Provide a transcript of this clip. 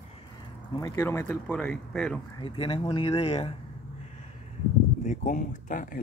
No me quiero meter por ahí, pero ahí tienes una idea de cómo está el